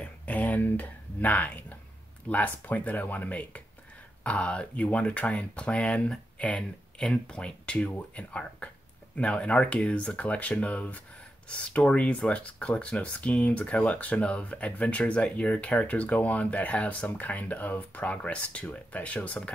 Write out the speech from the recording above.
And 9, last point that I want to make. You want to try and plan an endpoint to an arc. Now, an arc is a collection of stories, a collection of schemes, a collection of adventures that your characters go on that have some kind of progress to it, that shows some